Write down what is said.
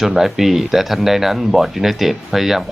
ชนหลายปี แต่ทันใดนั้นบอร์ดยูไนเต็ดพยายาม